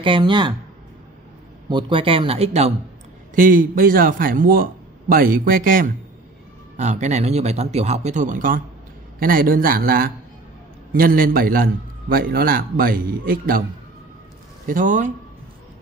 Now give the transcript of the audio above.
Kem nhá. Một que kem là x đồng. Thì bây giờ phải mua 7 que kem. Cái này nó như bài toán tiểu học ấy thôi bọn con. Cái này đơn giản là nhân lên 7 lần. Vậy nó là 7x đồng. Thế thôi.